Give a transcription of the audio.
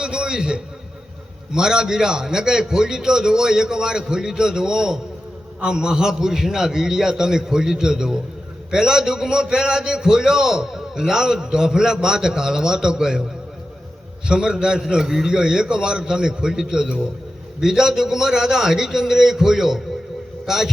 જોઈ છે મારા વીરા, ન કઈ ખોલી તો જુઓ, એકવાર ખોલી તો જુઓ. આ મહાપુરુષના વીડિયા તમે ખોલી તો જુઓ. પેલા દુઃખમાં પેલા જે ખોલ્યો, લાલ ધોફલા બાત કાલવા તો ગયો. સમરદાસનો વીડિયો એકવાર તમે ખોલી તો જુઓ. બીજા દુઃખમાં રાજા હરિચંદ્રએ ખોલ્યો. કાશી.